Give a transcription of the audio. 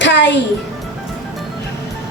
Kai.